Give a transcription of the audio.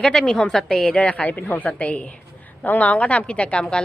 ก็จะมีโฮมสเตย์ด้วยนะคะนี่เป็นโฮมสเตย์น้องๆก็ทำกิจกรรมกัน